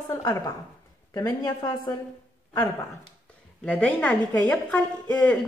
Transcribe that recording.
8.4 8.4. لدينا لكي يبقى.